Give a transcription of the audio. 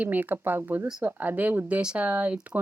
Makeup ಆಗ್ಬೋದು. So ಅದೇ ಉದ್ದೇಶ ಇಟ್ಕೊಂಡು.